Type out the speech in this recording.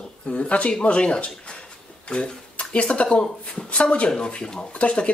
Raczej może inaczej. Jestem taką samodzielną firmą. Ktoś to